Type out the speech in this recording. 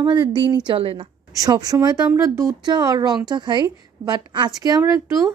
আমাদের দিনই চলে না। সব সময় তো আমরা দুধ চা আর রং চা খাই, বাট আজকে আমরা একটু